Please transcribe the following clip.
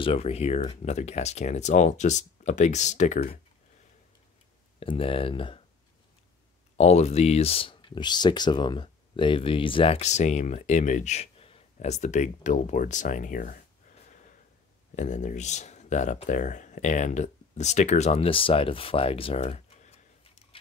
Over here, another gas can. It's all just a big sticker. And then all of these, there's 6 of them. They have the exact same image as the big billboard sign here. And then there's that up there. And the stickers on this side of the flags are